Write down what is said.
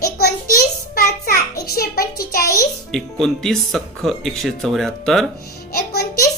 29 पाचा 145. 29 सख्ख 174. 29.